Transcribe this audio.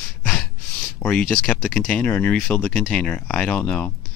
Or you just kept the container and you refilled the container. I don't know.